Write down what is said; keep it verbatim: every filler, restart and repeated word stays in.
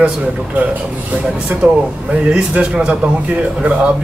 Doctor Amit Bengani से। तो मैं यही सजेस्ट करना चाहता हूँ कि अगर आप।